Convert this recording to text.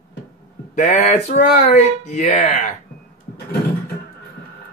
That's right. Yeah.